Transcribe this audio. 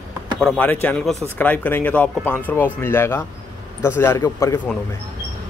और हमारे चैनल को सब्सक्राइब करेंगे तो आपको 500 रुपये ऑफ मिल जाएगा 10,000 के ऊपर के फ़ोनों में।